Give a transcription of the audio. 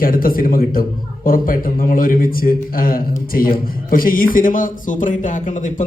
അടുത്ത സിനിമ കിട്ടും, ഉറപ്പായിട്ടും നമ്മൾ ഒരുമിച്ച് ചെയ്യും. പക്ഷെ ഈ cinema super hit ആക്കേണ്ടത് ഇപ്പം.